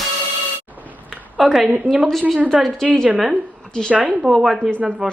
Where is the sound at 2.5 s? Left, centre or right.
Centre.